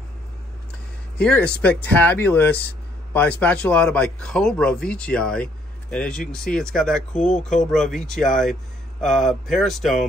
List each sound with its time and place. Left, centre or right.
1.1 s speech: centre